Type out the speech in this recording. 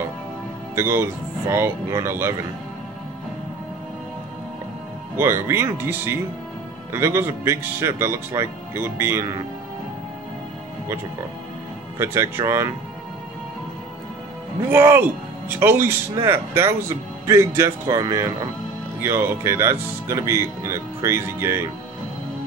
There goes Vault 111. What, are we in DC? And there goes a big ship that looks like it would be in, what's it called? Protectron. Whoa! Holy snap! That was a big Deathclaw, man. Yo, okay, that's gonna be in a crazy game.